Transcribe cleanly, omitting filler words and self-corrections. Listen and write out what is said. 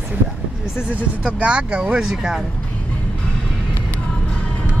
Cidade. Eu tô gaga hoje, cara.